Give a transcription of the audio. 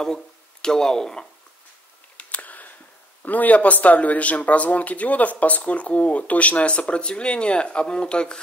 килоома. Ну, я поставлю режим прозвонки диодов, поскольку точное сопротивление обмоток